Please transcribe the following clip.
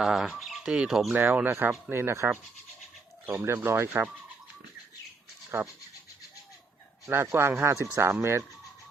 ที่ถมแล้วนะครับ นี่นะครับ ถมเรียบร้อยครับ ครับ หน้ากว้าง 53 เมตร